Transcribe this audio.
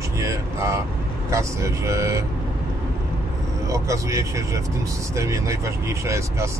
Na kasę, że okazuje się, że w tym systemie najważniejsza jest kasa.